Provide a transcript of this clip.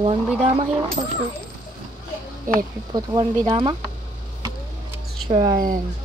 One Bidama here also. Yeah, if you put one Bidama, let's try and